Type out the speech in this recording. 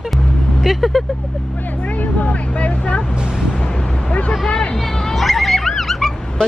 Where are you going? By yourself? Where's your parents?